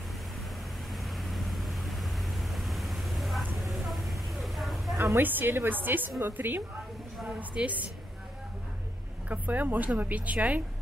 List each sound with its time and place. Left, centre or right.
0.9 s vehicle: centre
5.2 s a woman's voice: right
7.2 s speech: right
9.3 s speech: right